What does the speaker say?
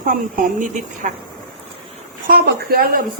ความหอมนิดๆค่ะ พอบักเขือเริ่ม